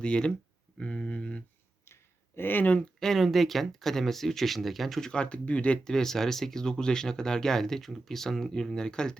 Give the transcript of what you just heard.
Diyelim. En öndeyken kademesi 3 yaşındayken çocuk artık büyüdü etti vesaire 8-9 yaşına kadar geldi. Çünkü PISA'nın ürünleri kaliteli.